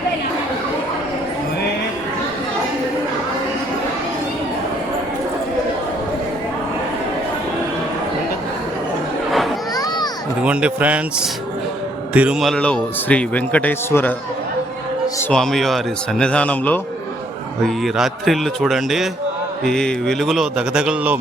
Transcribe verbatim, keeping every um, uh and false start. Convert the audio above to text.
ఇదిగోండి ఫ్రెండ్స్, తిరుమలలో శ్రీ వెంకటేశ్వర స్వామివారి సన్నిధానంలో ఈ రాత్రిళ్ళు చూడండి, ఈ వెలుగులో దగదగల్లో.